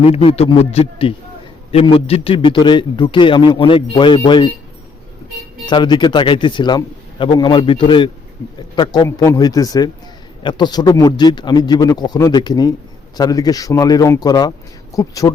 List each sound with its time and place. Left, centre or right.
0.0 s a man's voice: left
5.6 s a man's voice: centre